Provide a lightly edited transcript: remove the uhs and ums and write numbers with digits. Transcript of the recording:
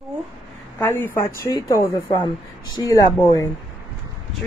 Khalifa 3,000 from Sheila Bowen.